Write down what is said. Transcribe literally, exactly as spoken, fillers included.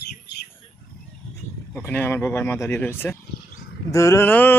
ওখানে আমার বাবার মা দাঁড়িয়ে রয়েছে। ধরে।